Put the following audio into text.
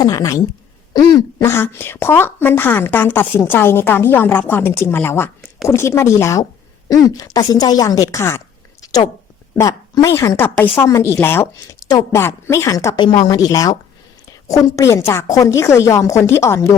ณะไหน นะคะ เพราะมันผ่านการตัดสินใจในการที่ยอมรับความเป็นจริงมาแล้วอะคุณคิดมาดีแล้ว ตัดสินใจอย่างเด็ดขาด จบแบบไม่หันกลับไปซ่อมมันอีกแล้ว จบแบบไม่หันกลับไปมองมันอีกแล้ว คุณเปลี่ยนจากคนที่เคยยอมคนที่อ่อนโยน